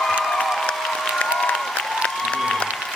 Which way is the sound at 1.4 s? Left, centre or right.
Centre.